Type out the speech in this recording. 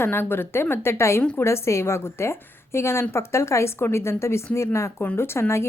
ಚೆನ್ನಾಗಿ ಬರುತ್ತೆ ಮತ್ತು ಟೈಮ್ ಕೂಡ ಸೇವ್ ಆಗುತ್ತೆ. ಈಗ ನಾನು ಪಕ್ಕದಲ್ಲಿ ಕಾಯಿಸ್ಕೊಂಡಿದ್ದಂಥ ಬಿಸಿನೀರನ್ನ ಹಾಕ್ಕೊಂಡು ಚೆನ್ನಾಗಿ.